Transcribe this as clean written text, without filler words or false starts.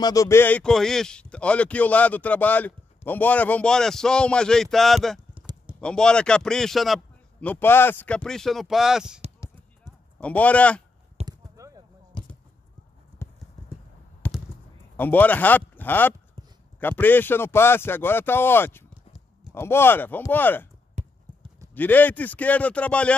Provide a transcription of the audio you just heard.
Do B aí, corrige. Olha aqui o lado do trabalho. Vambora, vambora, é só uma ajeitada. Vambora, capricha no passe, capricha no passe. Vambora. Vambora, rápido, rápido. Capricha no passe, agora tá ótimo. Vambora, vambora. Direita, esquerda trabalhando.